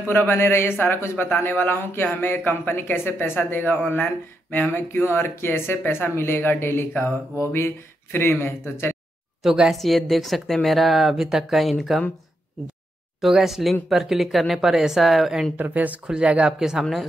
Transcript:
पूरा बने रहिए, सारा कुछ बताने वाला हूँ कि हमें कंपनी कैसे पैसा देगा ऑनलाइन में, हमें क्यों और कैसे पैसा मिलेगा डेली का, वो भी फ्री में। तो चलिए, तो गैस ये देख सकते हैं मेरा अभी तक का इनकम। तो गैस लिंक पर क्लिक करने पर ऐसा इंटरफेस खुल जाएगा आपके सामने।